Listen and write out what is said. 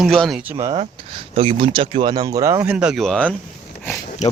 교환은 있지만 여기 문짝 교환한 거랑 휀다 교환.